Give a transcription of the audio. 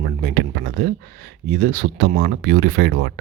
Maintain பண்ணுது. இது சுத்தமான பியூரிஃபைடு வாட்டர்.